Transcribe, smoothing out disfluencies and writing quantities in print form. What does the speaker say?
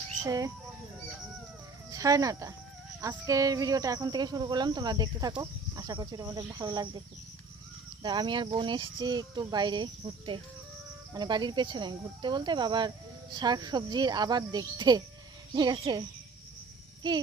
হচ্ছে 9:30। আজকের ভিডিওটা এখন থেকে শুরু করলাম, তোমরা দেখতে থাকো, আশা করছি তোমাদের ভালো লাগবে খুব। আমি আর বোন এসেছি একটু বাইরে ঘুরতে, মানে বাড়ির পেছনে ঘুরতে বলতে বাবার শাক সবজির আবাদ দেখতে, ঠিক আছে কি।